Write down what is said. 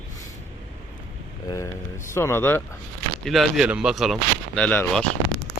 Sonra da ilerleyelim bakalım neler var.